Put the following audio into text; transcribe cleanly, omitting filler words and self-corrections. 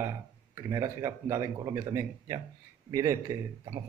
Primera ciudad fundada en Colombia también, ¿ya? Mire, estamos